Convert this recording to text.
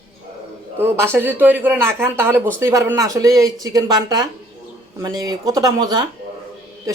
তো বাসায় যদি তৈরি করে না খান তাহলে বুঝতেই পারবেন না আসলে এই চিকেন বানটা মানে কতটা মজা। তো।